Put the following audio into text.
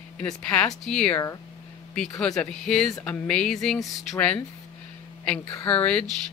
In this past year, because of his amazing strength and courage.